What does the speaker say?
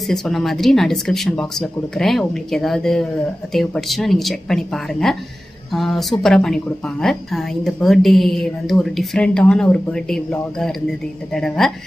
சொன்ன மாதிரி நான் டிஸ்கிரிப்ஷன் பாக்ஸில் கொடுக்குறேன். உங்களுக்கு ஏதாவது தேவைப்பட்டுச்சுன்னா நீங்கள் செக் பண்ணி பாருங்கள். சூப்பராக பண்ணி கொடுப்பாங்க. இந்த பர்த்டே வந்து ஒரு டிஃப்ரெண்ட்டான ஒரு பர்த்டே விலாகாக இருந்தது இந்த தடவை.